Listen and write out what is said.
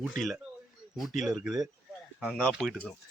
ஊட்டியில் இருக்குது. அங்கே தான் போயிட்டு இருக்கிறோம்.